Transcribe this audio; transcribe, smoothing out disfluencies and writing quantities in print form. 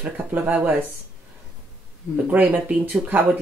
For a couple of hours. But Graham had been too cowardly.